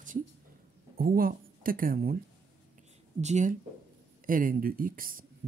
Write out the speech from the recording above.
هو تكامل ديال ln de x.